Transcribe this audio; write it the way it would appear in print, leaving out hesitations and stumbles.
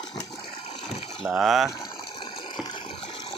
Na.